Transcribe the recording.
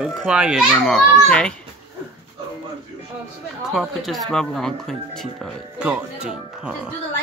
Quiet no more, okay? Cooperate just level on quick to the goddamn.